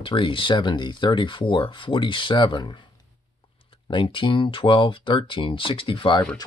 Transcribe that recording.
3, 70, 34, 47, 19, 12, 13, 65, or